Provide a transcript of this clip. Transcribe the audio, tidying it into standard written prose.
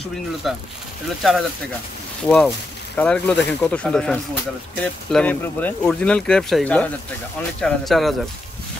সুবিন্নতা, এগুলো 4000 টাকা। ওয়াও, কালারগুলো দেখেন কত সুন্দর friends. Original crepe শাড়িগুলো 4000 টাকা, অনলি 4000। 4000।